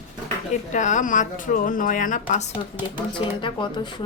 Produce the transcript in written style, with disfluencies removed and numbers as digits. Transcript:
এটা মাত্র 9 আনা 5 রতি। দেখুন চেনটা কত সুন্দর।